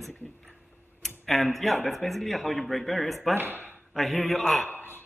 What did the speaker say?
Basically. And yeah, that's basically how you break barriers. But I hear you,